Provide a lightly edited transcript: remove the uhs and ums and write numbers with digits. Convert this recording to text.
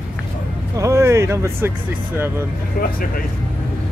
Oh, hey, number 67. Sorry.